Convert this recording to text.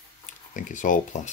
I think it's all plastic.